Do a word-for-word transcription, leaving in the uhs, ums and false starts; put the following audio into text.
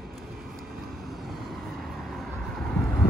(no speech)